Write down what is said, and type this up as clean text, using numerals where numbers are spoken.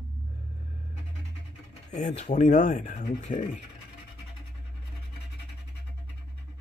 And 29. Okay.